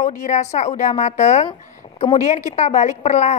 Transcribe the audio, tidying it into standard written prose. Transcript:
Dirasa udah mateng, kemudian kita balik perlahan.